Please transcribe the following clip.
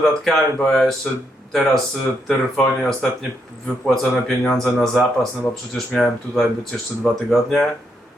Dodatkami, bo ja jeszcze teraz trwonię ostatnie wypłacone pieniądze na zapas, no bo przecież miałem tutaj być jeszcze 2 tygodnie.